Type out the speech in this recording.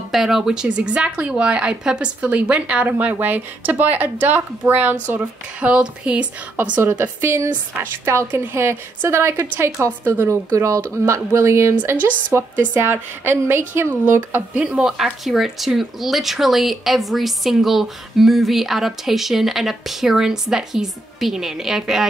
Better, which is exactly why I purposefully went out of my way to buy a dark brown sort of curled piece of sort of the fin slash falcon hair so that I could take off the little good old Mutt Williams and just swap this out and make him look a bit more accurate to literally every single movie adaptation and appearance that he's been in.